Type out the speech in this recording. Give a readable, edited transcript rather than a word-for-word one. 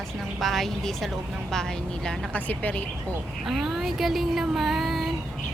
Ng bahay, hindi sa loob ng bahay nila. Nakaseparate po. Ay, galing naman.